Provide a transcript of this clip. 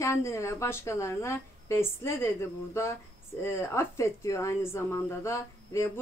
Kendini ve başkalarını besle dedi burada. Affet diyor aynı zamanda da ve bu.